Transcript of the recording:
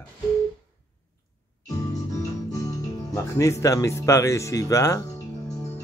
מכניס את המספר ישיבה.